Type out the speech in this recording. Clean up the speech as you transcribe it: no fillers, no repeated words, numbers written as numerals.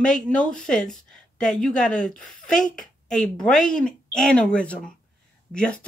Make no sense that you got to fake a brain aneurysm just